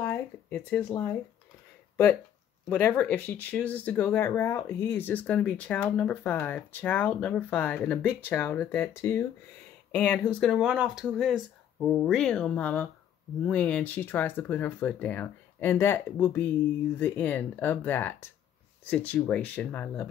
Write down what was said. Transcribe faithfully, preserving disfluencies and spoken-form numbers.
Life, it's his life. But whatever, if she chooses to go that route, he is just gonna be child number five, child number five, and a big child at that too. And who's gonna run off to his real mama when she tries to put her foot down. And that will be the end of that situation, my lovely.